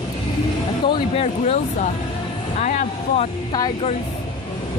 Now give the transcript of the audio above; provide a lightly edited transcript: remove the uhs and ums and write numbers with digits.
I told you Bear Grylls, I have fought tigers.